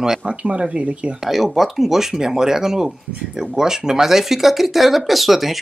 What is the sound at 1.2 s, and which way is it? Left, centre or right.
Speech, centre.